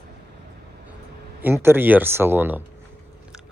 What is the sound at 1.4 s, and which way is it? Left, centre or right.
Speech, centre.